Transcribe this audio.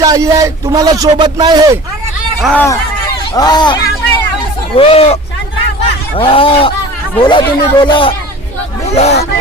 आई आहे, तुम्हाला सोबत नाही हे. हा हा हो हा, बोला तुम्ही, बोला बोला.